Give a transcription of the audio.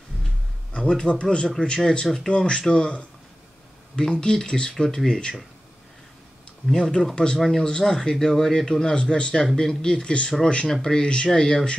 А вот вопрос заключается в том, что Бендиткис в тот вечер. Мне вдруг позвонил Зах и говорит, у нас в гостях Бендиткис, срочно приезжай, я вообще